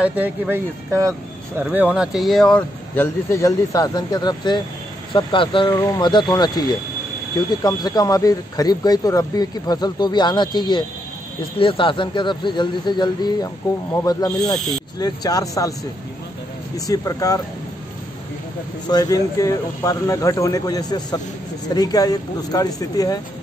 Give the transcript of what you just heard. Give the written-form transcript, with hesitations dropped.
कहते हैं कि भाई इसका सर्वे होना चाहिए और जल्दी से जल्दी शासन की तरफ से सब काश्तकारों को मदद होना चाहिए, क्योंकि कम से कम अभी खरीफ गई तो रबी की फसल तो भी आना चाहिए, इसलिए शासन की तरफ से जल्दी से जल्दी हमको मुआवजा मिलना चाहिए। पिछले 4 साल से इसी प्रकार सोयाबीन के उत्पादन में घट होने की वजह से सभी का एक दुष्काल स्थिति है।